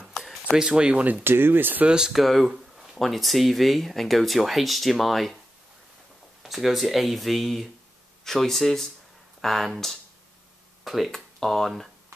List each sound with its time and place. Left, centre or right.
0.5 s speech: centre
1.2 s speech: right
1.9 s speech: centre
2.1 s speech: centre
6.4 s speech: centre
10.8 s a sound: centre
11.1 s speech: centre